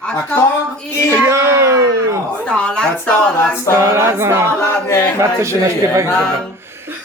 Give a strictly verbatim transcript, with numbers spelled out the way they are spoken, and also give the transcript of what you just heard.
A kto? I ja! Sto lat, Sto lat, sto lat, sto lat, niechaj Matce się naśpiewają. nam.